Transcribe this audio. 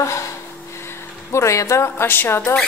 Buraya da aşağıda.